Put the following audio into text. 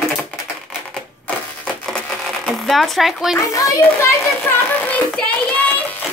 If Valtryek wins. I know you guys are probably saying.